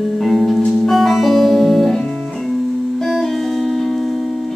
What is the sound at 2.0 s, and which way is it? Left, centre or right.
Music, left.